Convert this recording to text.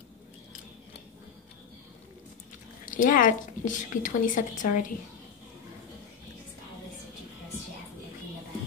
Yeah, it should be 20 seconds already. She's probably searching for us. She hasn't been cleaned the bathroom.